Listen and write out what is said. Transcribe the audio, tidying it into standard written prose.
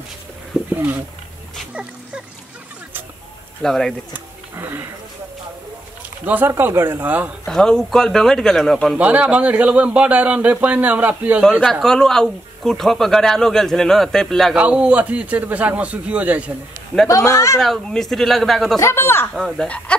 लाब राखि दै छियै। दोसर कल गड़ेल। हां, उ कल भंगटि गेलै ने अपन। भने भंगटि गेल, ओहिमे बड आयरन रहै, पानि नहि हमरा पियल। तोलका कलो आ उ कुठो पर गड़ालो गेल छलै ने, तै लए कऽ आ उ अथी चैत बैसाख में सुखियो जाइ छलै। नहि तऽ माँ ओकरा मिस्त्री लगबा के दोसर। रे बौआ। हां।